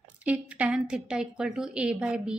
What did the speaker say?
If tan theta equal to a by b.